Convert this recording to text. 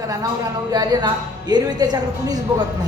नवरा नवरी आले ना, एरवी त्याच्याकडे कुणीच बघत नाही.